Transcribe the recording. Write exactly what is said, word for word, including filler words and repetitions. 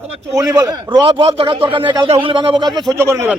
উনি বলে রব ফব দেখার দরকার নেই, কালকে হুগলি ভাঙা বোকা আসবে, সহ্য করে নেবেন।